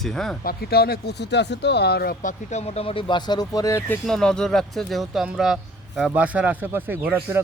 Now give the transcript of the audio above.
হ্যাঁ, পাখিটা অনেক উঁচুতে আছে তো, আর পাখিটা মোটামুটি বাসার উপরে তীক্ষ্ণ নজর রাখছে, যেহেতু আমরা বাসার আশেপাশে ঘোরাফেরা।